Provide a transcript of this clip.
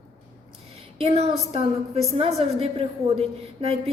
І наостанок, весна завжди приходить, навіть.